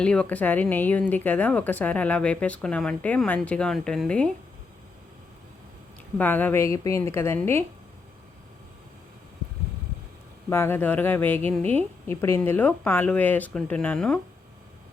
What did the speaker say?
మళ్ళీ ఒకసారి నెయ్యి ఉంది కదా, ఒకసారి అలా వేపేసుకున్నామంటే మంచిగా ఉంటుంది. బాగా వేగిపోయింది కదండి, బాగా దోరగా వేగింది. ఇప్పుడు ఇందులో పాలు వేసుకుంటున్నాను.